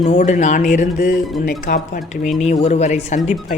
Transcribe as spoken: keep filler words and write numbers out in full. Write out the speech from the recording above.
உன்னோடு நான் இருந்து உன்னை காப்பாற்றுவேன். நீ ஒருவரை சந்திப்பாய்.